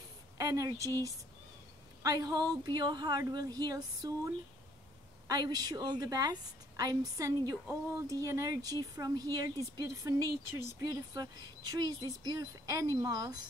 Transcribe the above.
Energies. I hope your heart will heal soon. I wish you all the best. I'm sending you all the energy from here, this beautiful nature, these beautiful trees, these beautiful animals.